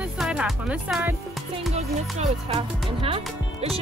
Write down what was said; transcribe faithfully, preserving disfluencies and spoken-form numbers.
This side, half on this side. Same goes in this row, it's half and half. There should